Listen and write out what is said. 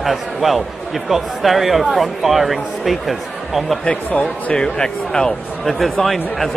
As well. You've got stereo front firing speakers on the Pixel 2 XL. The design, as